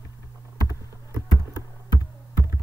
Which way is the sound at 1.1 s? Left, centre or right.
Left.